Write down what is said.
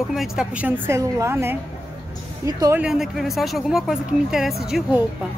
Como a gente tá puxando o celular, né? E tô olhando aqui pra ver se eu acho alguma coisa que me interessa de roupa.